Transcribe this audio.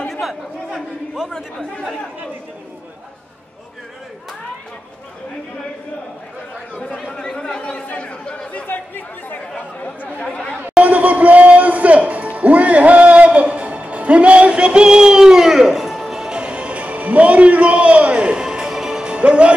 Round of applause. We have Kunal Kapoor, Mouni Roy, the